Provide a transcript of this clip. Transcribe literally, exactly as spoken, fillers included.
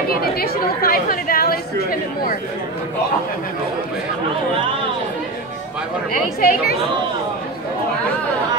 Give you an additional five hundred dollars to trim it more. Any takers?